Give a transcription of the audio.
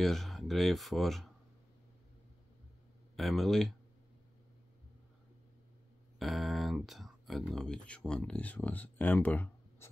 Here, grave for Emily, and I don't know which one this was, Amber.